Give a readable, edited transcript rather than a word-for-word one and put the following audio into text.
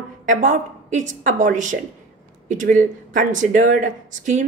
about its abolition. It will consider schemes.